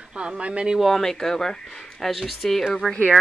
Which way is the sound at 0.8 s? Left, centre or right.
Centre.